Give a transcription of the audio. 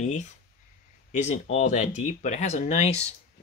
Isn't all that deep, but it has a nice